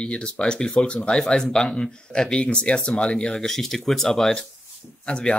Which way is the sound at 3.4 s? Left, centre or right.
Centre.